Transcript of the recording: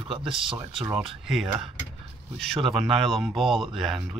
We've got this selector rod here, which should have a nylon ball at the end.